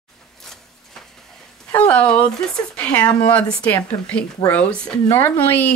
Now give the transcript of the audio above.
Hello, this is Pamela, the Stampin' Pink Rose. Normally,